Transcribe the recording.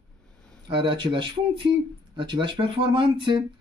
Are aceleași funcții, aceleași performanțe.